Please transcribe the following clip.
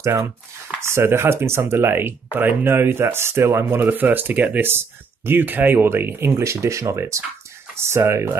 So there has been some delay, but I know that still I'm one of the first to get this UK or the English edition of it. So.